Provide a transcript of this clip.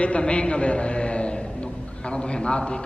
Aí também, galera, no canal do Renato aí.